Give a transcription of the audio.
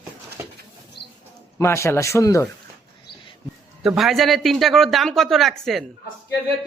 মাশাআল্লাহ, সুন্দর। তো ভাইজানের তিনটা গরুর দাম কত রাখছেন? আজকে যে।